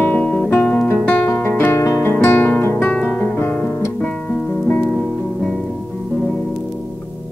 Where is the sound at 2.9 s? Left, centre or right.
Centre.